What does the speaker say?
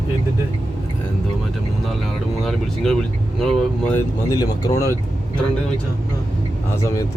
എന്തിന്റെ? എന്തോ മറ്റേ മൂന്നാളിനെ അവിടെ മൂന്നാളും വിളിച്ച് നിങ്ങൾ വന്നില്ലേ മക്രോണ എത്ര ഉണ്ട് ചോദിച്ചാ ആ സമയത്ത്.